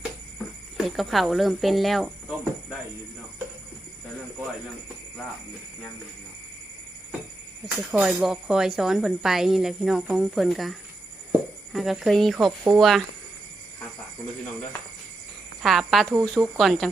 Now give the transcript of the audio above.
เฮ็ดกับข้าวเริ่มเป็นแล้ว ต้มได้อยู่พี่น้อง แต่เรื่องก้อยเรื่องลาบนี่ยังอยู่พี่น้อง ก็สิคอยบอกคอยสอนเพิ่นไปนี่แหละพี่น้อง ของเพิ่นกะหาก็เคยมีครอบครัว หาฝากคุณพี่น้องเด้อ ถ้าปลาทูสุกก่อนจั่ง